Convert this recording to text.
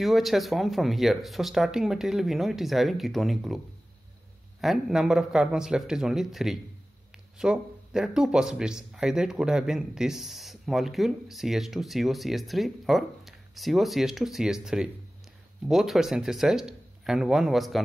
COH has formed from here. So starting material, we know it is having ketonic group and number of carbons left is only 3. So there are two possibilities. Either it could have been this molecule CH2 CO CH3 or CO CH2 CH3. Both were synthesized and one was